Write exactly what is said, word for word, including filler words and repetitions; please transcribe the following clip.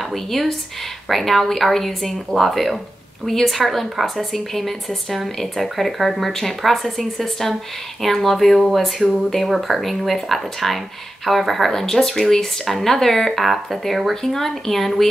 We use. Right now we are using Lavu. We use Heartland Processing Payment System. It's a credit card merchant processing system, and Lavu was who they were partnering with at the time. However, Heartland just released another app that they are working on, and we